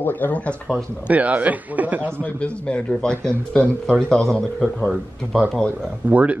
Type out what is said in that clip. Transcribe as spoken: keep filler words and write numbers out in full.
Like, everyone has cars now. Yeah. So we're gonna ask my business manager if I can spend thirty thousand dollars on the credit card to buy Poliwrath. Word it.